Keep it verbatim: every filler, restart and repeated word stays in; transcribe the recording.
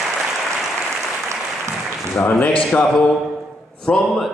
And our next couple from